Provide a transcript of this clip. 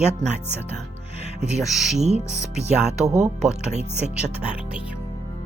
15, вірші з 5 по 34.